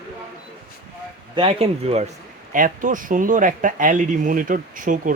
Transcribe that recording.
দেখেন ভিউয়ার্স, এত সুন্দর একটা LED monitor show.